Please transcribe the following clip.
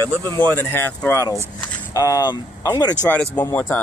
A little bit more than half throttle. I'm going to try this one more time.